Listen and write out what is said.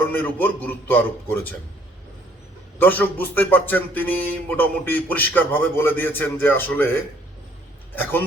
উপর গুরুত্ব আরোপ করেছেন। দর্শক, বুঝতেই পারছেন, তিনি মোটামুটি পরিষ্কারভাবে বলে দিয়েছেন যে আসলে এখন